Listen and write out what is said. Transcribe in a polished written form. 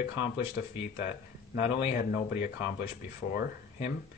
Accomplished a feat that not only had nobody accomplished before him,